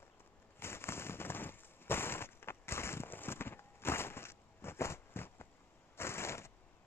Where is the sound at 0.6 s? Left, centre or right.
Left.